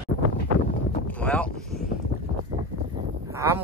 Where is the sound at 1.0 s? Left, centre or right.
Centre.